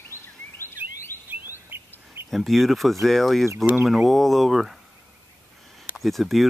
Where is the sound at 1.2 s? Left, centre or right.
Right.